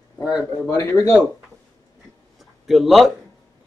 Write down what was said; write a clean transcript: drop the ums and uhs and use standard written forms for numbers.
All right, everybody, here we go. Good luck.